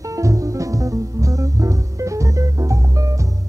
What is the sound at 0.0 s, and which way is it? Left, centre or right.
Music, right.